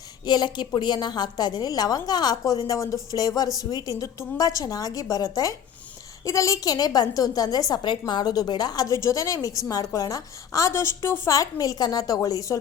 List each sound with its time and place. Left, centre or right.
0.3 s a woman's voice: left
7.8 s a woman's voice: left
11.3 s a woman's voice: left